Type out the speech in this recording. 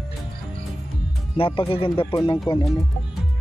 Napakaganda po ng kwan ano.